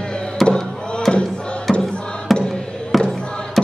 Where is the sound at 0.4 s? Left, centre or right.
Centre.